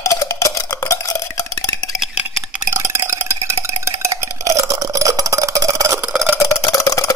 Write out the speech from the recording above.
(no speech)